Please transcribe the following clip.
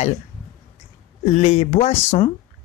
Les boissons.